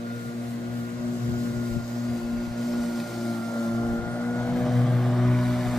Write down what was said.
(no speech)